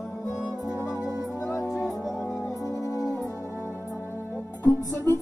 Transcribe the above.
Cum să nu